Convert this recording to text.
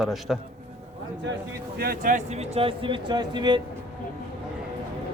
Araçta. Çay simit, çay simit, çay simit, çay simit.